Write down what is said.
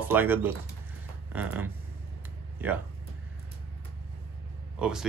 Like that, but yeah, obviously.